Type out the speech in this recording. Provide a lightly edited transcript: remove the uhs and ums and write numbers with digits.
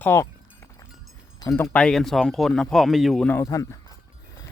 คอก มันต้องไปกันสองคนนะ พ่อไม่อยู่นะท่าน